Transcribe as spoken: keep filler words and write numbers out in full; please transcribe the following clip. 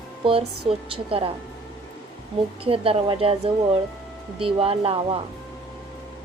Purse स्वच्छ करा. मुख्य दरवाजाजवळ दिवा लावा.